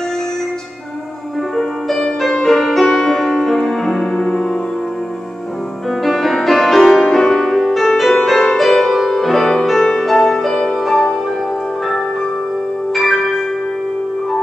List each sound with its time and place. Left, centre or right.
1.6 s music: centre
6.0 s music: centre
12.9 s music: centre